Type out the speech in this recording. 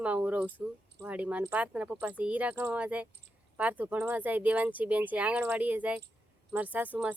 હું રહું છું વાડીમાં. અને પાર્થના પપ્પા છે હીરા ઘણવા જાય, પાર્થુ ભણવા જાય, દેવાંશી બેન છે આંગણવાડીએ જાય, મારા સાસુમાં.